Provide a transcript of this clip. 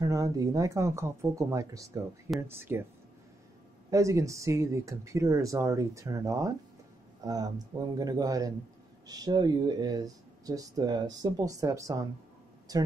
Turn on the Nikon confocal microscope here in SCIFF. As you can see, the computer is already turned on. What I'm going to go ahead and show you is just the simple steps on turning